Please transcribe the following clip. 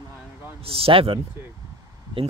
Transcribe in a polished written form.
7? In.